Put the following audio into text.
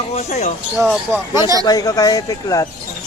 Ako sa'yo. Opo. Pinasabay ko kay Piklat.